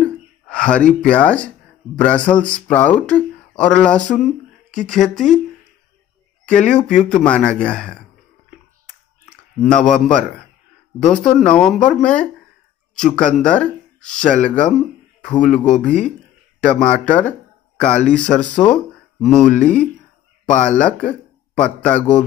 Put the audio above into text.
हरी प्याज, Brussels sprout और लहसुन की खेती के लिए उपयुक्त माना गया है। नवंबर, दोस्तों नवंबर में चुकंदर, शलगम, फूलगोभी, टमाटर, काली सरसों, मूली, पालक, पत्ता गोभी।